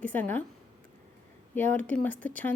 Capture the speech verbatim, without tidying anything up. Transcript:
सांगा. यावरती मस्त छान.